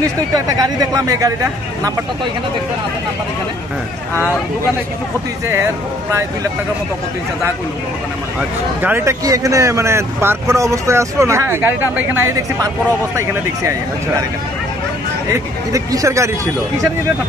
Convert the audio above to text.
তো একটা গাড়ি দেখলাম, এই গাড়িটা নাম্বারটা তো এখানে দেখছেন, আছে নাম্বার এখানে। হ্যাঁ। আর দোকানে কিছু ক্ষতি হয়েছে, এর প্রায় 2 লাখ টাকার মতো ক্ষতি হয়েছে, যা কইলো দোকানে আমার। আচ্ছা, গাড়িটা কি এখানে মানে পার্ক করা অবস্থায় আসলো না? হ্যাঁ, গাড়িটা আমরা এখানে আইয়ে দেখছি পার্ক করা অবস্থায়, এখানে দেখছি আইয়ে। আচ্ছা। গাড়িটা। এটা কিসের গাড়ি ছিল? কিসের? এটা?